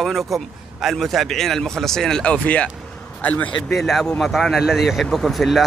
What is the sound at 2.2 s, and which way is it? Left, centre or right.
Speech, left.